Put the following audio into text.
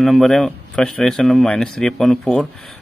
Number है, first rational number -3/4।